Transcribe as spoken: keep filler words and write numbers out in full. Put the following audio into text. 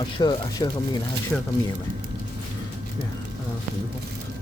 เชอร์อาเชอร์ก็มีนะอาเชอร์ก็มีไหม เนี่ยเออผมดู